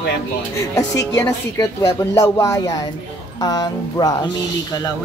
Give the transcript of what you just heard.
Weapon. Yan ang secret weapon. Lawayan ang brush. Mamili ka lang.